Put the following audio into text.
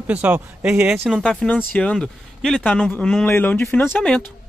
Pessoal, RS não está financiando. E ele está num leilão de financiamento.